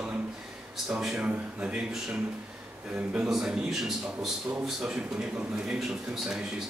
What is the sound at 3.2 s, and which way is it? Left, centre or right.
A man's voice, centre.